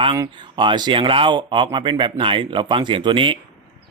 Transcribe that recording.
งเสียงเราออกมาเป็นแบบไหน เราฟังเสียงตัวนี้